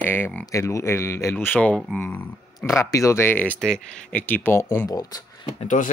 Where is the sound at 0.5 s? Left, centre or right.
Left.